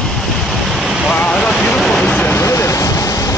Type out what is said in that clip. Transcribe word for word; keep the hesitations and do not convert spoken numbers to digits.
Wow, look how beautiful this is. Look at this.